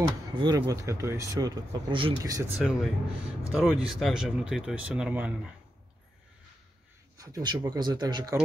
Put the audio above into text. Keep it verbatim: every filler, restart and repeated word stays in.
Выработка, то есть все тут по пружинке все целые. Второй диск также внутри, то есть все нормально. Хотел еще показать также коробку.